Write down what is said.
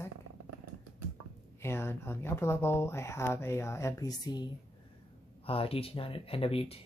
And on the upper level, I have a MPC DT9 NW2